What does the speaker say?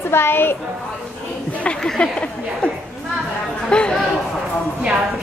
Bye.